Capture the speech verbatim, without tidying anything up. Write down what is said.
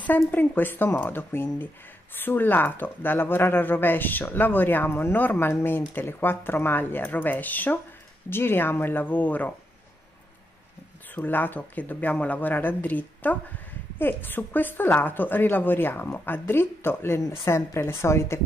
Sempre in questo modo, quindi sul lato da lavorare al rovescio lavoriamo normalmente le quattro maglie al rovescio, giriamo il lavoro sul lato che dobbiamo lavorare a dritto e su questo lato rilavoriamo a dritto le, sempre le solite.